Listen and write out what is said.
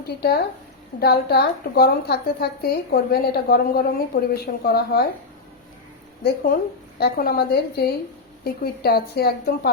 ডালটা একটু গরম থাকতে থাকতেই করবেন, এটা গরম গরমই পরিবেশন করা হয়। দেখুন এখন আমাদের যেই লিকুইডটা আছে একদম।